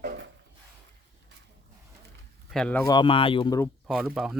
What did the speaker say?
แผ่นเราก็เอามาอยู่ ไม่รู้พอหรือเปล่า